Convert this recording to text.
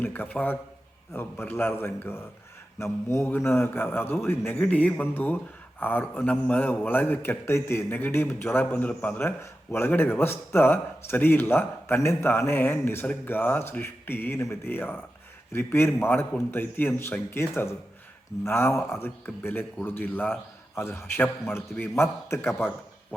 ಕಫ ಬರಲಾರ್ದಂಗೆ ನಮ್ಮ ಮೂಗಿನ ಅದು ನೆಗಡಿ ಒಂದು ನಮ್ಮ ಒಳಗೆ ಕೆಟ್ಟೈತಿ. ನೆಗಡಿ ಜ್ವರ ಬಂದ್ರಪ್ಪ ಅಂದ್ರೆ ಒಳಗಡೆ ವ್ಯವಸ್ಥೆ ಸರಿ ಇಲ್ಲ. ತನ್ನಿಂದ ತಾನೇ ನಿಸರ್ಗ ಸೃಷ್ಟಿ ನಮ್ಮ ದೇಹ ರಿಪೇರಿ ಮಾಡ್ಕೊತೈತಿ ಅಂತ ಸಂಕೇತ ಅದು. ನಾವು ಅದಕ್ಕೆ ಬೆಲೆ ಕೊಡೋದಿಲ್ಲ, ಅದು ಹಶಪ್ ಮಾಡ್ತೀವಿ, ಮತ್ತೆ ಕಫ.